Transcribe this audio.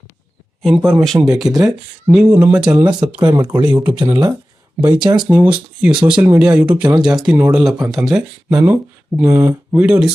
Information ಬೇಕಿದ್ದರೆ ನೀವು ನಮ್ಮ ಚಾನಲ್ನ ಸಬ್ಸ್ಕ್ರೈಬ್ ಮಾಡ್ಕೊಳ್ಳಿ, ಯೂಟ್ಯೂಬ್ ಚಾನಲ್ನ. ಬೈ ಚಾನ್ಸ್ ನೀವು ಈ social media YouTube channel ಜಾಸ್ತಿ ನೋಡಲ್ಲಪ್ಪ ಅಂತಂದರೆ ನಾನು ವಿಡಿಯೋ.